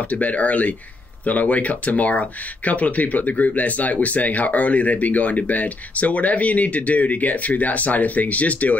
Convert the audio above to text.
To bed early. Thought I wake up tomorrow. A couple of people at the group last night were saying how early they've been going to bed. So whatever you need to do to get through that side of things, just do it.